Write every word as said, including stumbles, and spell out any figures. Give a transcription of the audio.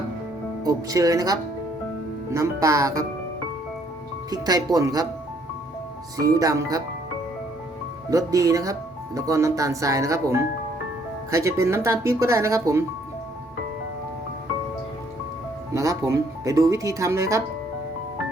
อบเชยนะครับ น้ำปลาครับ พริกไทยป่นครับ ซีอิ๊วดำครับ รสดีนะครับ แล้วก็น้ำตาลทรายนะครับผม ใครจะเป็นน้ำตาลปี๊บก็ได้นะครับผม นะครับผมไปดูวิธีทำเลยครับ